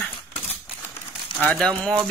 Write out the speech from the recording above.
Ada mobil.